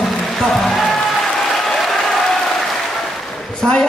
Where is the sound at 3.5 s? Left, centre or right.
Centre.